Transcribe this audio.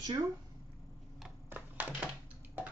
Shoe.